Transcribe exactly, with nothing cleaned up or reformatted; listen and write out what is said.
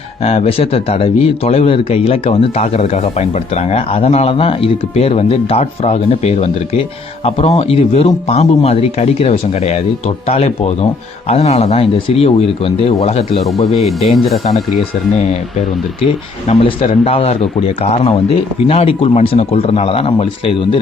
விஷத்தை தடவி தொலைவில் இருக்க இலக்கை வந்து தாக்குறதுக்காக பயன்படுத்துகிறாங்க. அதனால தான் இதுக்கு பேர் வந்து டாட் ஃப்ராக்னு பேர் வந்திருக்கு. அப்புறம் இது வெறும் பாம்பு மாதிரி கடிக்கிற விஷம் கிடையாது, தொட்டாலே போதும். அதனால தான் இந்த சிறிய உயிருக்கு வந்து உலகத்தில் ரொம்பவே டேஞ்சரஸான கிரியேச்சர்னு பேர் வந்திருக்கு. நம்ம லிஸ்ட்டில் ரெண்டாவதாக இருக்கக்கூடிய காரணம் வந்து வினாடிக்குள் மனுஷனை கொல்றதுனால தான் நம்ம லிஸ்ட்டில் இது வந்து.